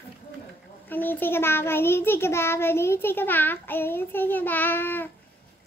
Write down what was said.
I need to take a bath. I need to take a bath. I need to take a bath. I need to take a bath.